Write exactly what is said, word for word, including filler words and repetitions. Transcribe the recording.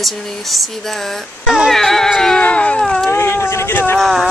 You're gonna see that.